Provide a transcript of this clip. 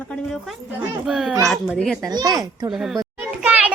आतमध्ये घेताना काय थोडंसं.